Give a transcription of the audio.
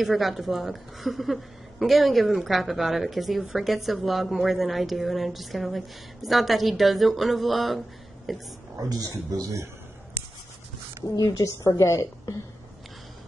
He forgot to vlog. I'm gonna give him crap about it because he forgets to vlog more than I do, and I'm just kind of like, it's not that he doesn't want to vlog, it's... I just get busy. You just forget.